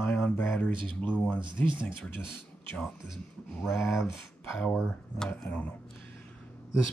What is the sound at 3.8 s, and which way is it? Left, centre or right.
Speech, left.